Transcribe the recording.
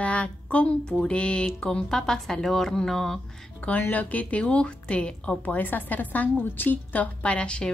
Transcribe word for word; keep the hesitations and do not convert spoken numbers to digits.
Con puré, con papas al horno, con lo que te guste, o podés hacer sanguchitos para llevar.